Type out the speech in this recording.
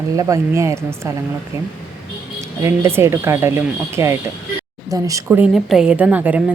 നല്ല ഭംഗിയായിരുന്നു സ്ഥലങ്ങളൊക്കെ, രണ്ട് സൈഡ് കടലും ഒക്കെ ആയിട്ട്. ധനുഷ്കോടിനെ പ്രേത നഗരം.